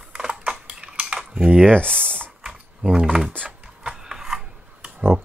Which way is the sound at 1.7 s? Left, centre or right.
Left.